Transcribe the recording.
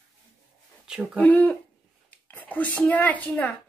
Чё, как? Вкуснятина.